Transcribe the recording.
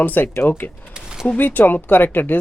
সাইডটা ওকে, খুবই চমৎকার একটা ড্রেস।